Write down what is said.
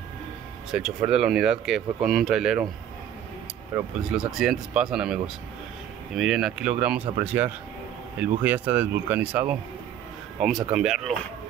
Pues el chofer de la unidad que fue con un trailero. Pero pues los accidentes pasan, amigos. Y miren, aquí logramos apreciar. El buje ya está desvulcanizado. Vamos a cambiarlo.